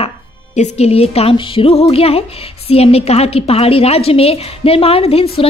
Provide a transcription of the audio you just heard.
इसके लिए काम शुरू हो गया है। सीएम ने कहा कि पहाड़ी राज्य में निर्माणाधीन सुरंग।